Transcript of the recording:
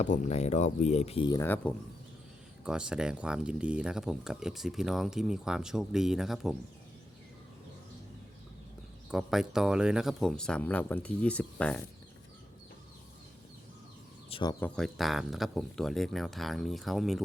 ผมในรอบ VIP นะครับผม ก็แสดงความยินดีนะครับผมกับ FC พี่น้องที่มีความโชคดีนะครับผม ก็ไปต่อเลยนะครับผมสำหรับวันที่ 28 ชอบก็คอยตามนะครับผมตัวเลขแนวทางมีเขามี